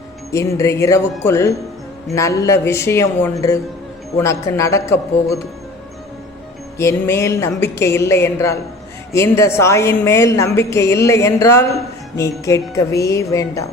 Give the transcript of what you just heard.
இன்று இரவுக்குள் நல்ல விஷயம் ஒன்று உனக்கு நடக்கப் போகுது. என் மேல் நம்பிக்கை இல்லை என்றால், இந்த சாயின் மேல் நம்பிக்கை இல்லை என்றால் நீ கேட்கவே வேண்டாம்.